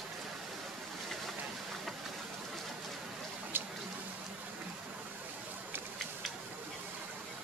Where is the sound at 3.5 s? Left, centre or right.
Right.